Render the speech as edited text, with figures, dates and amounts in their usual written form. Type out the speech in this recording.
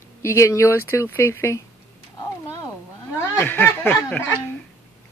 You getting yours too, Fifi? Oh no.